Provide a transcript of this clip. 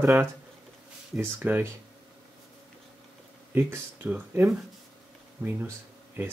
Ist gleich x durch m minus s.